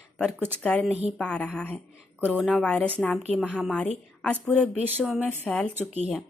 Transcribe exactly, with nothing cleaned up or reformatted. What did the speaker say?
पर कुछ कर नहीं पा रहा है। कोरोना वायरस नाम की महामारी आज पूरे विश्व में फैल चुकी है।